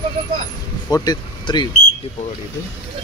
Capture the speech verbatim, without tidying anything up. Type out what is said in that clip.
Forty three depot ಗಾಡಿ ಇದು.